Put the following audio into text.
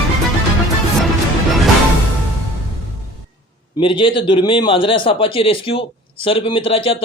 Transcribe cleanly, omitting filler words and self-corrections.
मिरजेत दुर्मिळ मांजऱ्या सापाची रेस्क्यू. सर्पमित्राच्या.